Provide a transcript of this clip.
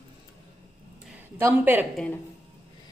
दम पे रख देना।